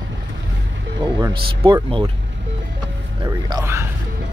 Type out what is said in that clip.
Oh, we're in sport mode. There we go.